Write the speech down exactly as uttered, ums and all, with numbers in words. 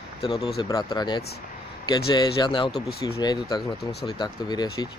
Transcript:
Ten odvoz je bratranec. Keďže žiadne autobusy už nejdu, tak sme to museli takto vyriešiť.